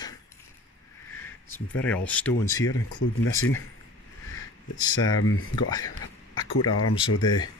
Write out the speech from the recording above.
Some very old stones here, including this one. It's got a coat of arms of the